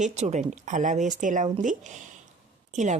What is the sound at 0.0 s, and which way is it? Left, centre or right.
A woman's voice, right.